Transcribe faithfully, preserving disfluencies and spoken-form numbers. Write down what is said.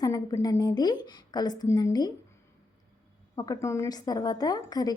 శనగపిండి అనేది కలుస్తుందండి. ఒక టూ మినిట్స్ తర్వాత కర్రీ.